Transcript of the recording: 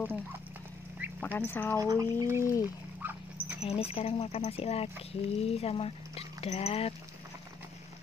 Makan sawi. Nah, ini sekarang makan nasi lagi sama dedak.